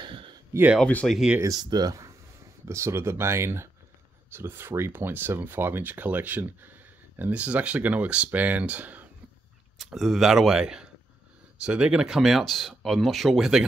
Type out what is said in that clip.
Yeah, obviously here is the sort of the main sort of 3.75 inch collection. And this is actually going to expand that away. So they're going to come out. I'm not sure where they're going